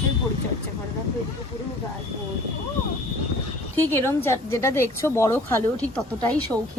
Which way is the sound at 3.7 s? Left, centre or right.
Centre.